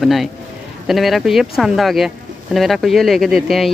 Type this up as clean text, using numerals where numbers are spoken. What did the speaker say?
बनाए। तो नवेरा को ये पसंद आ गया, तो नवेरा को ये लेके देते हैं।